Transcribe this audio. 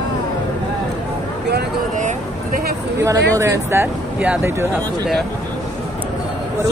You want to go there? Do they have food? You want to go there instead? Yeah, they do have food there.